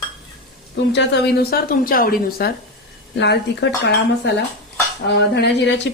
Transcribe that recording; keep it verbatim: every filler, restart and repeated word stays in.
तुमच्या चवीनुसार, तुमच्या आवडीनुसार लाल तिखट, काळा मसाला, धण्या जिऱ्याची.